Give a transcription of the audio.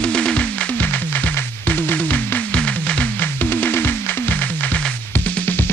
(no speech)